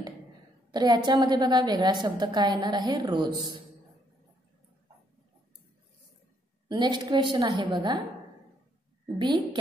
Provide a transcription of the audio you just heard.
तर याच्यामध्ये बघा वेगळा शब्द काय येणार आहे? रोज. नेक्स्ट क्वेश्चन आहे बघा, बी.